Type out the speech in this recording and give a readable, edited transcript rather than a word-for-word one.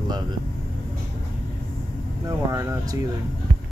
Love it. No wire nuts either.